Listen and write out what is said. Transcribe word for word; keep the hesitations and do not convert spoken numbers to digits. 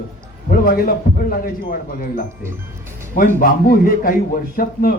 फळबागेला फळ लागायची वाट बघावी लागते, पण बांबू हे काही वर्षातनं.